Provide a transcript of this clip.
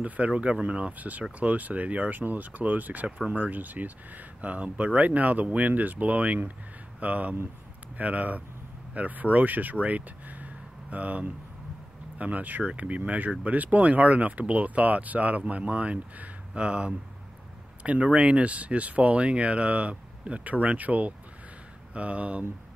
The federal government offices are closed today. The arsenal is closed except for emergencies. But right now the wind is blowing at a ferocious rate. I'm not sure it can be measured, but it's blowing hard enough to blow thoughts out of my mind. And the rain is falling at a torrential